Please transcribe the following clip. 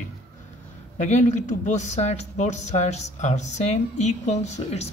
Again, look into both sides. Both sides are same, equal, so it's